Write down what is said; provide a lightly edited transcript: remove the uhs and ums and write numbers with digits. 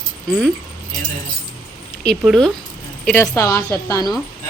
ఇప్పుడు ఇటు వస్తావా చెప్తాను.